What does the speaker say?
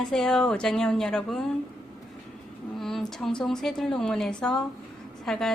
안녕하세요, 오장회원 여러분. 청송 새들농원에서 사과